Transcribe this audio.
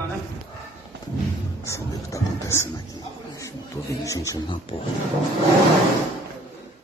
Deixa eu ver o que tá acontecendo aqui. Tô vendo gente ali na porta.